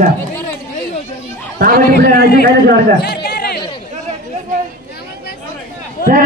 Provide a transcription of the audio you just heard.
தாவட்டி பிள்ளை கையில சொல்லுங்க.